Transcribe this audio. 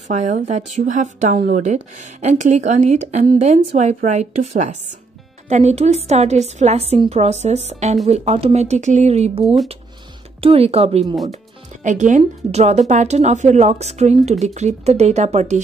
File that you have downloaded and click on it and then swipe right to flash. Then it will start its flashing process and will automatically reboot to recovery mode. Again, draw the pattern of your lock screen to decrypt the data partition.